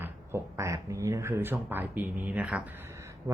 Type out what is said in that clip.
68 นี้นะคือช่วงปลายปีนี้นะครับ